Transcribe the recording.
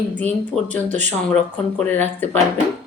দিন পর্যন্ত সংরক্ষণ করে রাখতে পারবেন।